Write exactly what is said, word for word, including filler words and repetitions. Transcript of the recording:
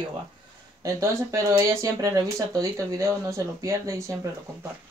Va. Entonces, pero ella siempre revisa todito el video, no se lo pierde y siempre lo comparte.